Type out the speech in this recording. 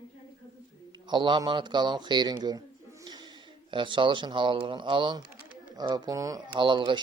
Allah'a əmanət qalın, xeyrin görün. Çalışın, halallığını alın. Bunu halallığa.